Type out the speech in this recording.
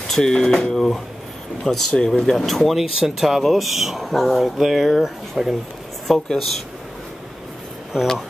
To, let's see, we've got 20 centavos right there, if I can focus. Well,